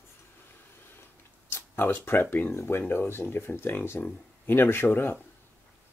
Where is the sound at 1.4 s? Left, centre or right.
Left.